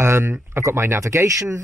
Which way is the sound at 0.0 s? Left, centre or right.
Right.